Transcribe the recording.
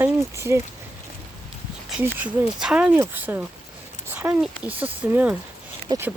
가는 길에 길 주변에 사람이 없어요. 사람이 있었으면 이렇게.